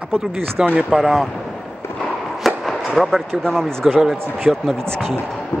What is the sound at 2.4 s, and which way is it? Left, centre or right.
Chop, centre.